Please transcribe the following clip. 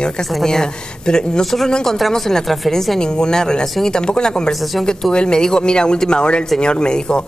Castañeda, pero nosotros no encontramos en la transferencia ninguna relación y tampoco en la conversación que tuve él me dijo, mira, a última hora el señor me dijo.